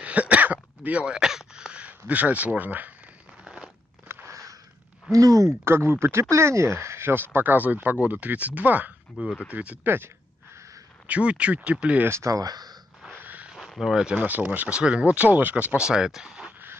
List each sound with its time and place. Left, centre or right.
0.0 s throat clearing: right
1.0 s speech: centre; by 2.9 s right
3.4 s crunch: centre
4.1 s biting: right
5.1 s speech: right
5.7 s speech: right
9.8 s speech: right
11.1 s speech: right
12.2 s speech: right
13.1 s a sound: right
13.7 s speech: centre
14.4 s speech: right
15.1 s speech: right
15.8 s speech: centre